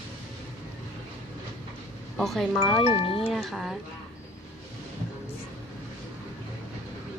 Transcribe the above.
โอเคเมาส์เราอยู่นี่นะคะ